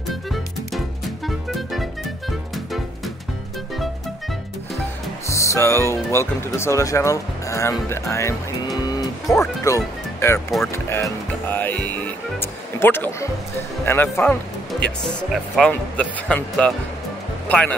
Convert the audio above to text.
So, welcome to the Soda Channel, and I'm in Porto Airport, and in Portugal, and I found, yes, I found the Fanta.